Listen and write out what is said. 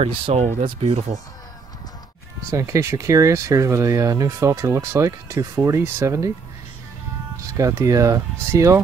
Already sold. That's beautiful. So in case you're curious, here's what a new filter looks like. 240, 70. Just got the seal.